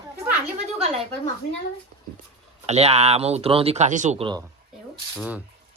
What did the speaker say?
પણ આટલી બધી ઉકા લાવી, પછી માફી ના લાવે. અલે, આમાં ઉતરવાનું સુધી ખાસી છોકરો. એવું. હમ.